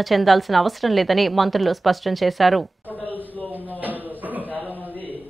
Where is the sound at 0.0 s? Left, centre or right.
Centre.